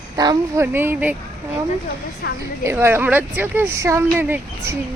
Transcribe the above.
দেখতাম, ফোনেই দেখতাম, এবার আমরা চোখের সামনে দেখছি।